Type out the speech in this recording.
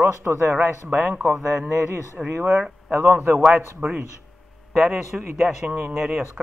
Cross to the right bank of the Neris River along the White Bridge. Pereisiu į dešinį Neries.